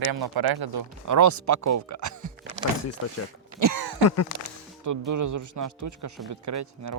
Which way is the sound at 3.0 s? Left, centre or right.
Left.